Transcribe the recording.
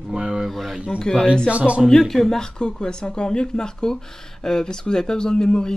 Ouais, voilà. Il vous parie du Donc c'est encore mieux que 500 000, quoi. Marco, quoi. C'est encore mieux que Marco, parce que vous n'avez pas besoin de mémoriser.